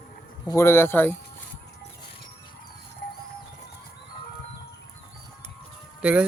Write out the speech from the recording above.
উপরে দেখাই, ঠিক আছে।